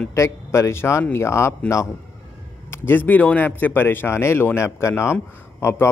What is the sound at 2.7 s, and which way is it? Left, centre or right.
A man's voice, left.